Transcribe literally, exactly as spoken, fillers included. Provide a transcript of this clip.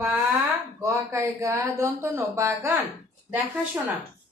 বা গ আকারে গা দন্ত ন, বাগান। দেখাশোনা।